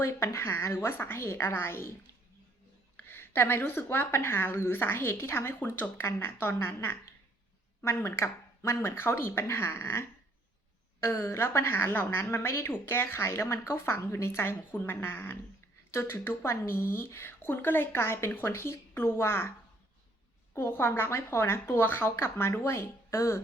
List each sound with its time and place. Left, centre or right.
0.0 s a woman's voice: left
3.0 s a woman's voice: left